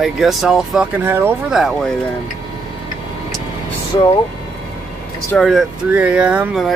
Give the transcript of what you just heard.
I guess I'll fucking head over that way then. So, I started at 3 a.m. Then I